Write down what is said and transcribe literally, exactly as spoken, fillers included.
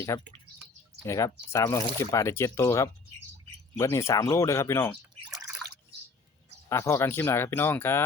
ครับ นี่ครับสามร้อยหกสิบบาทได้เจ็ดตัวครับ เบิดนี่สามโลเลยครับพี่น้อง อ่ะพอกันคลิปหน้าครับพี่น้องครับ